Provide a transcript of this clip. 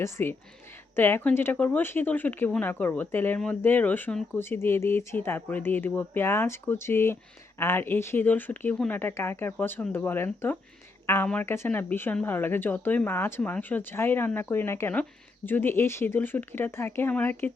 তো এখন যেটা করব, শীতল শুটকি ভুনা করব। তেলের মধ্যে রসুন কুচি দিয়ে দিয়েছি, তারপরে দিয়ে দিব পেঁয়াজ কুচি। আর এই শীতল শুটকি ভুনাটা কার কার পছন্দ বলেন তো? আমার কাছে না ভীষণ ভালো লাগে। যতই মাছ মাংস যাই রান্না করি না কেন, যদি এই শীতল শুটকিটা থাকে আমার আর কি।